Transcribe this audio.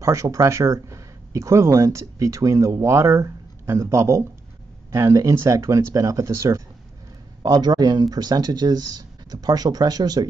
Partial pressure equivalent between the water and the bubble and the insect when it's been up at the surface. I'll draw in percentages. The partial pressures are